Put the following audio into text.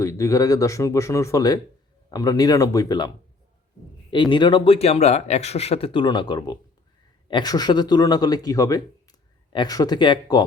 দুই ঘর আগে দশমিক বসানোর ফলে আমরা 99 পেলাম। এই 99কে আমরা 100-র সাথে তুলনা করব। 100-র সাথে তুলনা করলে কি হবে? 100 থেকে 1 কম।